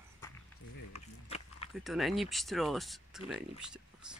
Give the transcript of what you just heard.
To není pštros, to není pštros.